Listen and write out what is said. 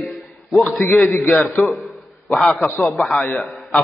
Waqtigeedii gaarto waxaa ka soo baxaya.